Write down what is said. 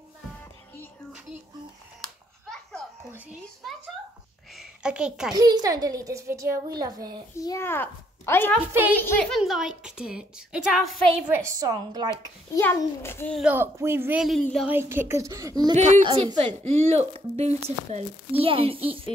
Okay, guys. Please don't delete this video. We love it. Yeah. It's our favorite. We even liked it. It's our favorite song. Like, yeah, look, we really like it because look beautiful. At us. Look, beautiful. Yes.